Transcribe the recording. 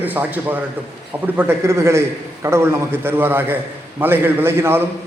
சாட்சி பகரட்டும். அப்படிப்பட்ட கிருபைகளை கடவுள் நமக்கு தருவாராக. மலைகள் விலகினாலும்.